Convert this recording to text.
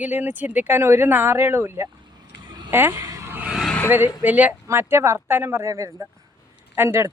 എന്ന് ചിന്തിക്കാൻ ഒരു നാറുകളുമില്ല. ഇവർ വലിയ മറ്റേ വർത്താനം പറയാൻ വരുന്നത് എന്റെ അടുത്ത്.